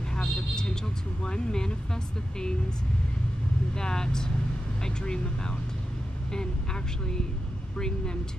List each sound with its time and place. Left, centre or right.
0.1 s vehicle: centre
1.2 s speech: centre
3.7 s speech: centre